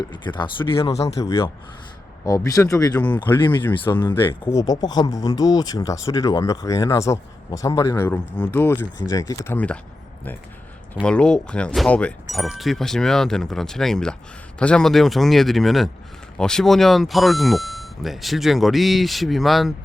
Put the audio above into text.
이렇게 다 수리해 놓은 상태고요. 미션 쪽에 좀 걸림이 좀 있었는데 그거 뻑뻑한 부분도 지금 다 수리를 완벽하게 해놔서 뭐 산발이나 이런 부분도 지금 굉장히 깨끗합니다. 네, 정말로 그냥 사업에 바로 투입하시면 되는 그런 차량입니다. 다시 한번 내용 정리해 드리면은 15년 8월 등록, 네, 실주행거리 12만.